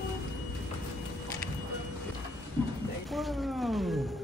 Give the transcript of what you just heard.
Wow.